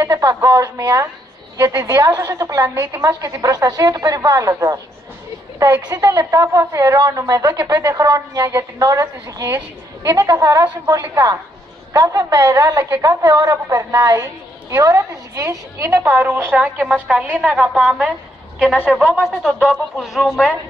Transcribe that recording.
Παγκόσμια για τη διάσωση του πλανήτη μας και την προστασία του περιβάλλοντος. Τα 60 λεπτά που αφιερώνουμε εδώ και 5 χρόνια για την ώρα της γης είναι καθαρά συμβολικά. Κάθε μέρα αλλά και κάθε ώρα που περνάει, η ώρα της γης είναι παρούσα και μας καλεί να αγαπάμε και να σεβόμαστε τον τόπο που ζούμε.